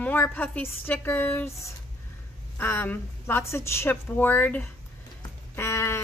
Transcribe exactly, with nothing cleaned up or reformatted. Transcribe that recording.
More puffy stickers, um, lots of chipboard, and